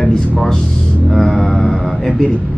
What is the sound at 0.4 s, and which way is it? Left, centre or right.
Speech, centre.